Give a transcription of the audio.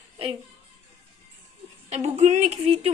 Bugünlük video.